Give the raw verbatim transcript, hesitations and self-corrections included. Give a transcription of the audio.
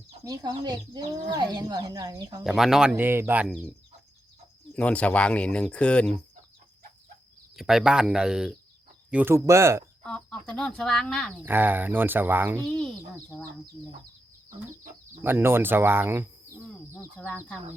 มีของเด็กด้วย เห็นบ่เห็นบ่มีของ จะมานอนที่บ้านโนนสว่างนี่หนึ่งคืน จะไปบ้านในยูทูบเบอร์ ออกออกแต่นอนสว่างหน้านี่ อ่าโนนสว่าง นี่นอนสว่างทีเลย บ้านโนนสว่าง อืมนอนสว่างทาง